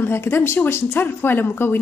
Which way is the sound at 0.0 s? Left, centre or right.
Left.